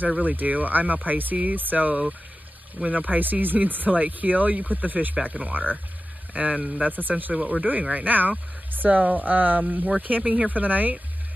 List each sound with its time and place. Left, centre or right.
0.2 s speech: right